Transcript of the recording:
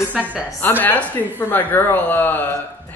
Respect this. I'm asking for my girl,